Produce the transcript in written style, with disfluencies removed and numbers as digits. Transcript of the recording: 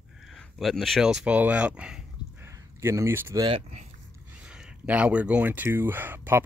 Letting the shells fall out, getting them used to that. Now we're going to pop